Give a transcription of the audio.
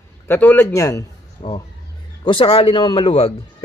Katulad niyan, oh. Kung sakali naman maluwag,